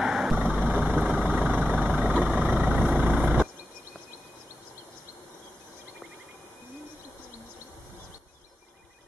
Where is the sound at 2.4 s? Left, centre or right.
Centre.